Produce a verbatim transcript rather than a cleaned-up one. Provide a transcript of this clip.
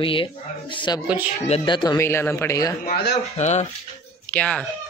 ये सब कुछ गद्दा तो हमें ही लाना पड़ेगा। माधव। हाँ क्या?